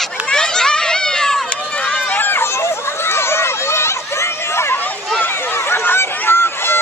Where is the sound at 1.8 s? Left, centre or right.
Left.